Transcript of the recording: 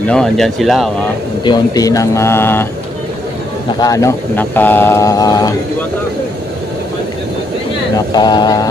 No, andyan sila, oh, unti-unti nang naka.